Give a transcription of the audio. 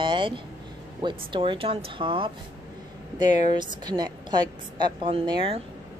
Bed with storage on top. There's connect plugs up on there.